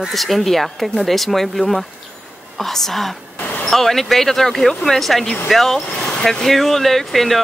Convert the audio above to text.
Dat is India. Kijk naar deze mooie bloemen. Awesome. Oh, en ik weet dat er ook heel veel mensen zijn die wel het heel leuk vinden.